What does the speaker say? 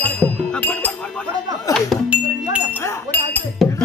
போடு, போடு, போடு, போடு. ஒரு அஞ்சு.